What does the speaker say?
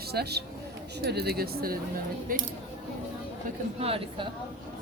Arkadaşlar. Şöyle de gösterelim Mehmet Bey. Bakın harika.